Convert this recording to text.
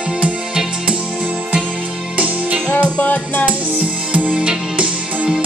Our partners.